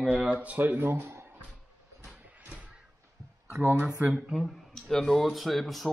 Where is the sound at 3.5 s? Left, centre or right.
Right.